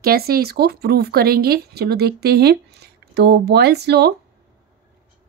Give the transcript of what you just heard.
कैसे इसको प्रूव करेंगे, चलो देखते हैं। तो बॉयल्स लॉ।